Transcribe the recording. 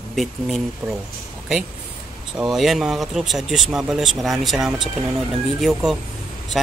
Bitmin Pro. Okay? So, ayan mga katroops, adios mabalos. Maraming salamat sa panonood ng video ko.